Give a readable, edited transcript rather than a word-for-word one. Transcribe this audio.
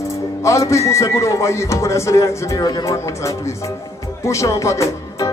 All the people say good over evil, could I see the hands in the air again one more time, please? Push her up again.